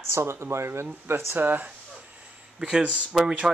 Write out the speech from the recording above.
On at the moment, but because when we tried